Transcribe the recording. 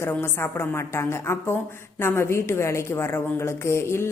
இருக்கிறவங்க சாப்பிட மாட்டாங்க. அப்போ நம்ம வீட்டு வேலைக்கு வர்றவங்களுக்கு இல்லை.